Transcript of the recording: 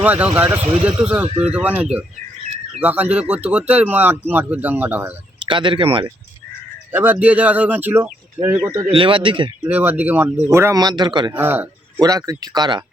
ভাই দেখো গাড়িটা সরিয়ে দিয়ে একটু পেরোতে পারিনি তো বাকান জোরে করতে করতে মারপিট দাঙ্গাটা হয়ে গেছে। কাদেরকে মারে? এবার দিয়ে যারা ওখানে ছিল করতে লেবার দিকে? লেবার দিকে মারধর। ওরা মারধর করে? হ্যাঁ। ওরা কারা?